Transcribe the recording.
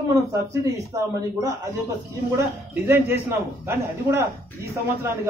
మనం సబ్సిడీ ఇస్తామని కూడా అది ఒక స్కీమ్ కూడా డిజైన్ చేసినాము. కానీ అది కూడా ఈ సంవత్సరానికి.